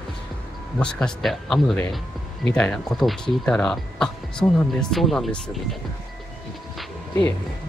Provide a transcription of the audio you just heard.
もしかしてアムウェイみたいなことを聞いたら、あ、そうなんです、そうなんです、みたいな言って、